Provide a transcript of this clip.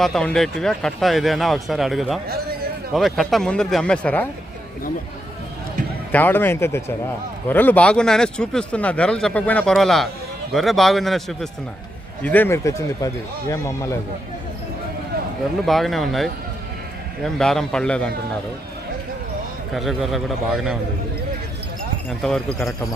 తర్వాత ఉండేటివే కట్ట ఇదేనా ఒకసారి అడుగుదాం. బాబాయ్, కట్ట ముందరిది అమ్మేశారా? తేవడమే ఇంత తెచ్చారా? గొర్రెలు బాగున్నాయనేసి చూపిస్తున్నా, ధరలు చెప్పకపోయినా పర్వాలా, గొర్రె బాగుందనేసి చూపిస్తున్నా. ఇదే మీరు తెచ్చింది 10, ఏం అమ్మలేదు. గొర్రెలు బాగానే ఉన్నాయి, ఏం బేరం పడలేదు అంటున్నారు. కర్రె గొర్రె కూడా బాగానే ఉంది. ఇది ఎంతవరకు కరెక్ట్?